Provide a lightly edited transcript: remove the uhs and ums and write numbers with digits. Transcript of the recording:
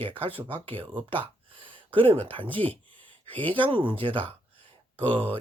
갈 수밖에 없다. 그러면 단지 회장 문제다.